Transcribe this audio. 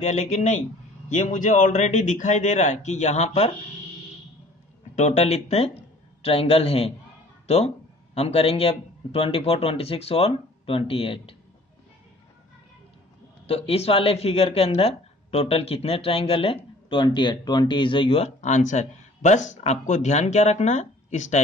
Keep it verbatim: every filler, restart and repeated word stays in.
दिया, लेकिन नहीं, ये मुझे ऑलरेडी दिखाई दे रहा है कि यहाँ पर टोटल इतने ट्रायंगल हैं। तो हम करेंगे अब twenty four, twenty six और ट्वेंटी एट। तो इस वाले फिगर के अंदर टोटल कितने ट्रायंगल है, twenty eight. Twenty is your answer. बस आपको ध्यान क्या रखना है, इस टाइप।